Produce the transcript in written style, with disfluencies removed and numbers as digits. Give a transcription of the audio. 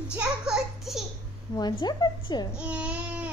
মজা করছি। মজা করছো? হ্যাঁ।